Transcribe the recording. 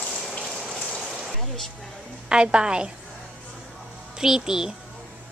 Reddish brown. I buy. Pretty.